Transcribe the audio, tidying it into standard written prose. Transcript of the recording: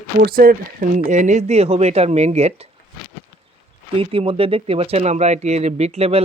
পোর্চের নিচ দিয়ে হবে এটার মেইন গেট। তো ইতিমধ্যে দেখতে পাচ্ছেন আমরা এটির বিট লেভেল।